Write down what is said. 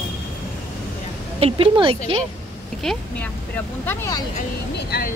¿El primo de qué? ¿De qué? Mira, pero apuntame al.